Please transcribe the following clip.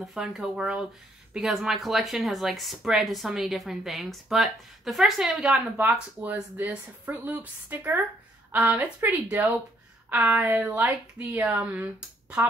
The Funko world, because my collection has like spread to so many different things. But the first thing that we got in the box was this Froot Loops sticker. It's pretty dope. I like the pop.